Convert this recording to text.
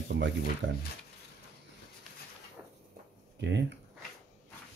Pembagi voltan. Okey.